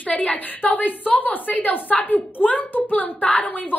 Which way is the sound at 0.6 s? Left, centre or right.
Left.